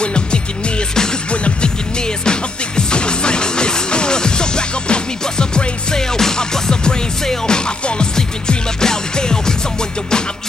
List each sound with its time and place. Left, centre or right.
0.0 s music: left
2.2 s music: left